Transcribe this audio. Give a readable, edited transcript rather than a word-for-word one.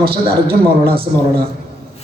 আমার সাথে আরেকজন মাওলানা আছে, মাওলানা।